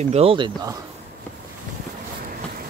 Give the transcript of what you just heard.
Building though.